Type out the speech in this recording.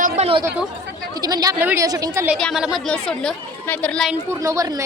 बनवत होतो तिथे म्हणजे आपलं व्हिडिओ शूटिंग चाललंय, ते आम्हाला मधनं सोडलं, नाहीतर लाईन पूर्ण वरनं.